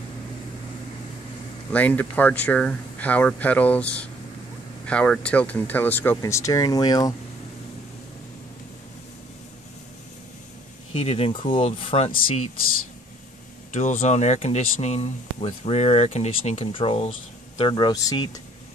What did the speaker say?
Lane departure, power pedals, power tilt and telescoping steering wheel, heated and cooled front seats, dual zone air conditioning with rear air conditioning controls, third row seat.